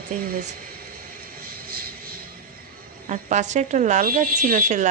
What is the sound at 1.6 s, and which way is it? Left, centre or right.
Vehicle, right.